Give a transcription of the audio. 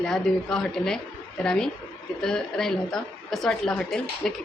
आदिविका hotel आहे, तर आम्ही तिथं राहिलो होतो. कसं वाटलं हॉटेल नक्की.